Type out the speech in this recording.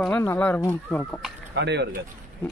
நல்லா இருக்கும். கடையும் இருக்காது.